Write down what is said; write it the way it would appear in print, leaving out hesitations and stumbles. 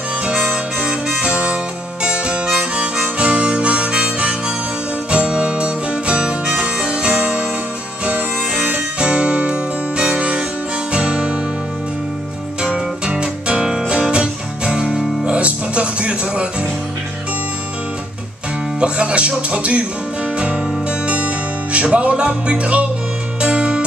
ואז פתחתי את הרדיו, בחדשות הודיעו שבעולם פתאום.